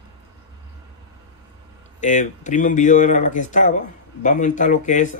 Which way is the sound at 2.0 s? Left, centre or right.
Left.